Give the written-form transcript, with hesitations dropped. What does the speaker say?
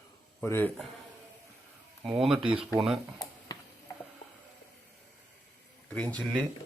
ഒരു 3 teaspoon green chilli.